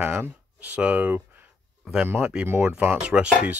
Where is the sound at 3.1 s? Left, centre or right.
Centre.